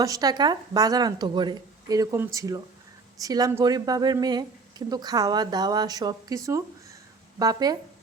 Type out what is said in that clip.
10 টাকা বাজার আনতো ঘরে, এরকম ছিল। ছিলাম গরিব বাপের মেয়ে, কিন্তু খাওয়া দাওয়া সব কিছু বাপে।